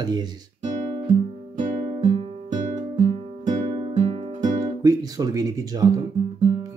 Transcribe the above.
Diesis. Qui il sol viene pigiato.